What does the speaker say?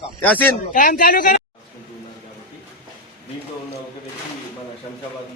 యాసిన్. చేసుకుంటూ ఉన్నారు కాబట్టి దీంట్లో ఉన్న ఒక వ్యక్తి మన శంషాబాద్.